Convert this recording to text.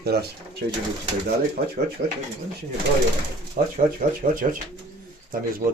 Teraz przejdziemy tutaj dalej. Chodź, chodź, chodź, oni się nie boją. Chodź, chodź, chodź, chodź, chodź. Tam jest młody.